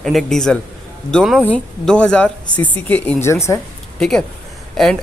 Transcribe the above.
And एक diesel, दोनों ही 2000 CC के इंजन्स हैं, ठीक है। एंड